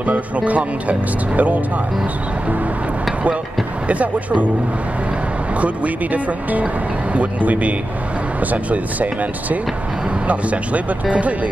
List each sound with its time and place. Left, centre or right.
0.0 s speech: right
3.8 s speech: right
6.6 s speech: right